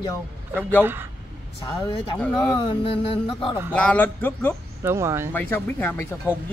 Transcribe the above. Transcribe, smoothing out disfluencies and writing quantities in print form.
Vô. Xong vô. Sợ ở trong nó có đồng bộ. La lên cướp cướp. Đúng rồi. Mày sao biết hả? Mày sao khùng.